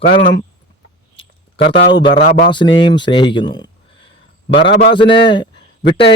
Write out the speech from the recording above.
കാരണം കർത്താവ് ബറാബാസിനെയും സ്നേഹിക്കുന്നു. ബറാബാസിനെ വിട്ടേ.